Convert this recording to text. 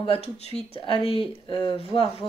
On va tout de suite aller voir.